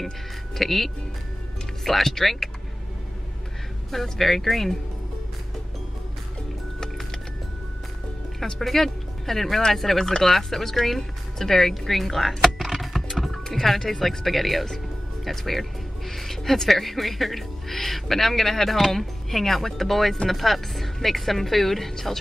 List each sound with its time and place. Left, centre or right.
0.6 s speech: centre
3.9 s speech: centre
8.5 s speech: centre
11.8 s a sound: centre
13.4 s music: centre
13.7 s speech: centre